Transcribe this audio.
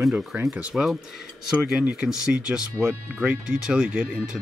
Window crank as well. So again, you can see just what great detail you get into